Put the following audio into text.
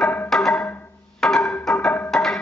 (no speech)